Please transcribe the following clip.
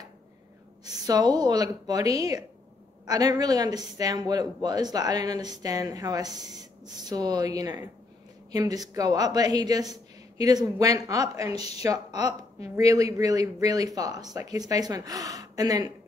soul or like body. I don't really understand what it was. Like, I don't understand how I saw, you know, him just go up, but he just went up and shot up really, really, really fast. Like, his face went, and then